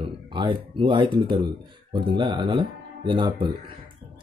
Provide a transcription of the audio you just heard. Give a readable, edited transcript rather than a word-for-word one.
1160 வருதுங்களா? அதனால் இது 40.